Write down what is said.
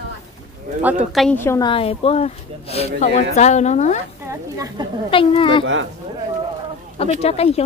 Ở tụi canh xong này bố họ qua chơi nó canh à. Ở bên cho canh.